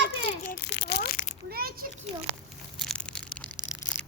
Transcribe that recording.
Buraya çıkıyor.